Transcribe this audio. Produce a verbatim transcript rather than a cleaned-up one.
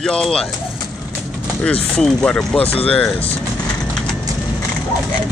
Y'all life. This fool about to bust his ass.